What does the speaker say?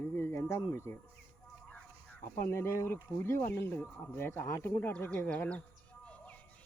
ഇത് എന്താണെന്ന് ചോദിച്ചു. അപ്പം തന്നെ ഒരു പുലി വന്നിട്ടുണ്ട് ആട്ടും കൊണ്ട് അടുത്തേക്ക് വേഗം.